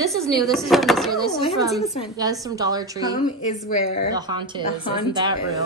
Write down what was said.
This is new. This is from this year. This is from, this one. Yeah, this is from Dollar Tree. Home is where the haunt is. Isn't that real?